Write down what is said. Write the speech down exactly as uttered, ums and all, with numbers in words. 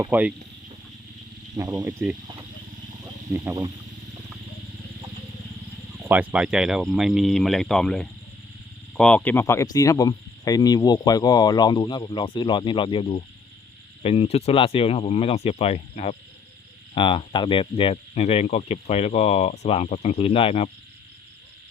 ควายอีก นะครับผม FC นี่ครับผม ควายสบายใจแล้วผมไม่มีแมลงตอมเลย ก็เก็บมาฝาก FC นะครับผมใครมีวัวควายก็ลองดูนะครับผมลองซื้อหลอดนี้หลอดเดียวดู เป็นชุดโซลาร์เซลล์นะครับผมไม่ต้องเสียบไฟนะครับ อ่าตากแดดแดดในแรงก็เก็บไฟแล้วก็สว่างตอนกลางคืนได้นะครับ